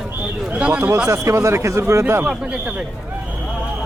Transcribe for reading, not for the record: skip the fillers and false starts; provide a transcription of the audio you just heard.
কত বলছে আজকে বাজারে খেজুর গুড়ের দাম? আপনাকে একটা ব্যাগ।